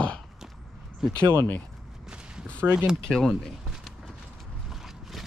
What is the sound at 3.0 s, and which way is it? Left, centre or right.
Speech, centre.